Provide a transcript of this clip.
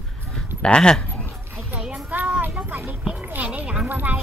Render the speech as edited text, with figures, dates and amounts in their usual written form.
Đã ha. Tại em có lúc mà đi kiếm nhà để dọn qua đây.